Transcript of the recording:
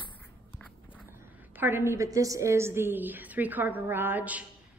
Pardon me, but this is the 3-car garage.